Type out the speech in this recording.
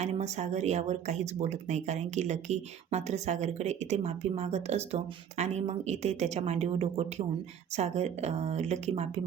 आणि मग सागर यावर काहीच बोलत नाही, कारण की लकी मात्र सागरकडे इथे माफी मागत असतो आणि मग इथे त्याच्या मांडीवर डोकं ठेवून सागर लकी माफी.